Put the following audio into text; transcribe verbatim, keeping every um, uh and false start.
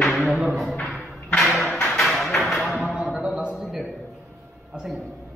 வந்துடணும். வாங்க வாங்க வாங்க, கரெக்டாக அசைச்சிக்கிட்டே இரு. அசைங்க.